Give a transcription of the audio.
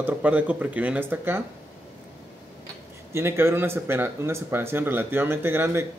Otro par de copper que viene hasta acá. Tiene que haber una separación relativamente grande.